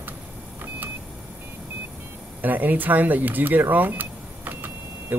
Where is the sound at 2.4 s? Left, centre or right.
Right.